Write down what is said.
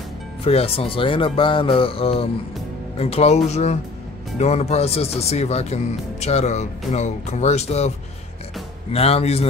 Figure out something. So I ended up buying a enclosure during the process to see if I can try to, you know, convert stuff. Now I'm using